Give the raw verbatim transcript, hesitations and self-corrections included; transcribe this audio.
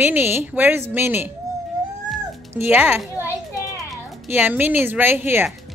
Minnie, where is Minnie? Yeah. Right there. Yeah, Minnie's right here.